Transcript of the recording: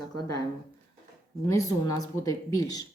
Накладаємо. Внизу у нас буде більш